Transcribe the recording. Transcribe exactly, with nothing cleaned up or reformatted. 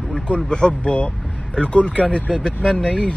والكل بحبه، الكل كان بتمنى يجي.